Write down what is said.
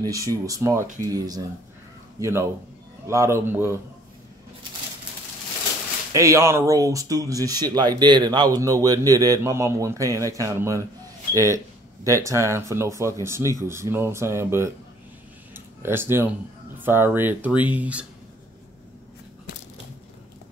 This shoe were smart kids, and you know, a lot of them were A honor roll students and shit like that, and I was nowhere near that. My mama wasn't paying that kind of money at that time for no fucking sneakers, you know what I'm saying? But that's them Fire Red threes.